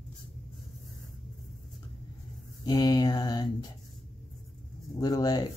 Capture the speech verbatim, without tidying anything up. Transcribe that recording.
And little